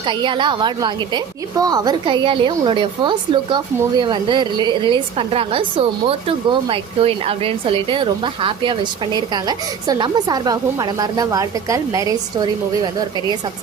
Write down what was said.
கையால் அவார்ட் வாங்கிட்டு இப்போ அவர் கையாலேயே உங்களுடைய first look of மூவியை வந்து ரிலீஸ் பண்ணுறாங்க. So more to go my queen அப்படின்னு சொல்லிட்டு ரொம்ப ஹாப்பியாக விஷ் பண்ணியிருக்காங்க. ஸோ நம்ம சார்பாகவும் மனமார்ந்த வாழ்த்துக்கள். Marriage story movie வந்து ஒரு பெரிய சக்ஸஸ்.